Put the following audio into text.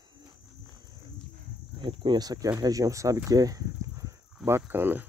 A gente conhece aqui a região, sabe que é bacana.